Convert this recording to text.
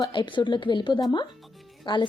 ఎపిసోడ్లోకి వెళ్ళిపోదామా?